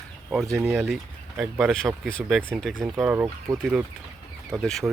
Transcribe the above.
Originally একবারে সব কিছু ভ্যাকসিন ট্যাকসিন করা, রোগ প্রতিরোধ তাদের শরীর।